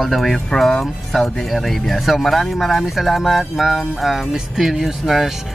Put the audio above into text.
All the way from Saudi Arabia. So maraming maraming salamat, Ma'am Mysterious Nurse.